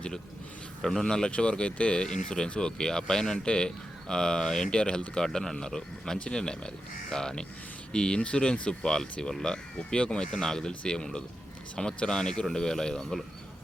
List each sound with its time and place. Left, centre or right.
0.8 s speech: centre